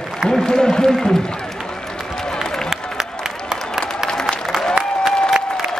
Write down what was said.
Consolación.